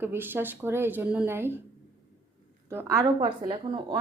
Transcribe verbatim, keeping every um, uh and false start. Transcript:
বিশ্বাস করে এই জন্য নেয়। তো আরও পার্সেল এখনও।